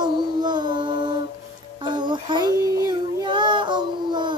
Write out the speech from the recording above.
Allah, Al-Hayyu ya Allah.